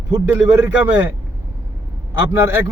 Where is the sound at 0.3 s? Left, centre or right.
Right.